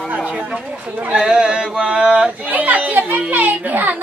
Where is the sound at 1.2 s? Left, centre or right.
Centre; by 4.0 s right.